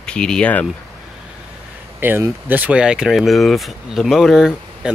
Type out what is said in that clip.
PDM. And this way I can remove the motor and